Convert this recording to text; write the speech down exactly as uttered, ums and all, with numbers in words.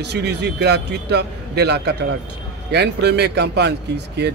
Chirurgie gratuite de la cataracte. Il y a une première campagne qui, qui est